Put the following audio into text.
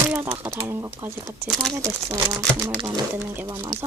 사려다가 다른 것까지 같이 사게 됐어요. 정말 마음에 드는 게 많아서.